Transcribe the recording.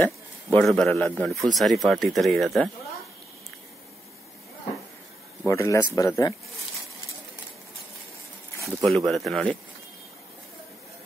Border ಬರಲ್ಲ. ಅದು ನೋಡಿ, ಫುಲ್ ಸಾರಿ ಪಾರ್ಟ್ ಈ ತರ ಇರತ್ತೆ, ಬಾರ್ಡರ್ ಲೆಸ್ ಬರುತ್ತೆ. ಇದು ಪಲ್ಲು ಬರುತ್ತೆ ನೋಡಿ.